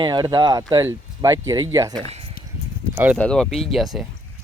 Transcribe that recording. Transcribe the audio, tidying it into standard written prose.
અડધા તલ બાકી રહી ગયા છે, અડધા તો પી ગયા છે.